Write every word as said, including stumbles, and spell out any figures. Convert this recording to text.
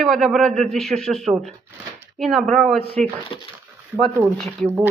Добра до тисячі шестисот. І набрала цих батончиків, бо